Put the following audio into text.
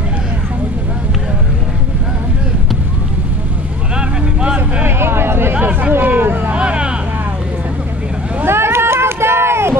Dai, dai, dai!